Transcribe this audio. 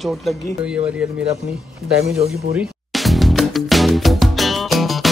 चोट लग गई, तो ये वाली अलमीरा अपनी डैमेज होगी पूरी।